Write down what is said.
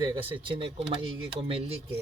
Kasi chinek ko maigi kung may leak eh.